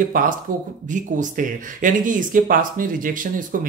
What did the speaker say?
Past को भी कोसते हैं, यानी कि इसके पास्ट में रिजेक्शन इसको।